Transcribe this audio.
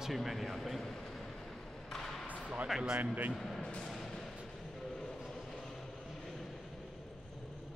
Too many, I think. Like the landing.